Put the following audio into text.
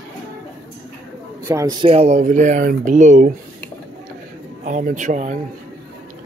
It's on sale over there in blue. Armitron.